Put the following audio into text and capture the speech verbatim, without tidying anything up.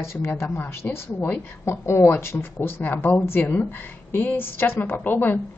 У меня домашний, свой. Он очень вкусный, обалденно. И сейчас мы попробуем.